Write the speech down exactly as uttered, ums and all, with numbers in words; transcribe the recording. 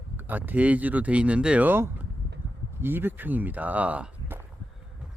아, 대지로 돼 있는데요. 이백 평입니다.